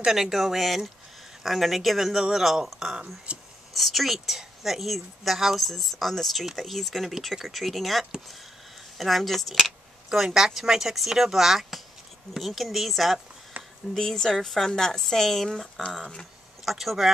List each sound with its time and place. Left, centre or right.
0.0 s speech: centre
3.3 s speech: right
3.7 s speech: centre